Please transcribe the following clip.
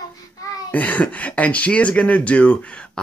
Hi. And she is going to do